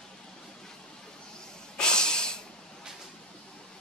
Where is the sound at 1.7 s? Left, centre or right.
Centre.